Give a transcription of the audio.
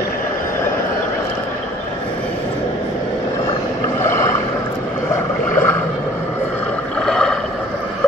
(no speech)